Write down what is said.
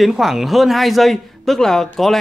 Đến khoảng hơn 2 giây, tức là có lẽ.